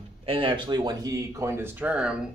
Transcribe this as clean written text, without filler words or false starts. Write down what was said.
And actually, when he coined his term,